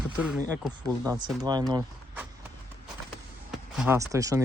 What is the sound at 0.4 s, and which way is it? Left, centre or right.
Speech, centre.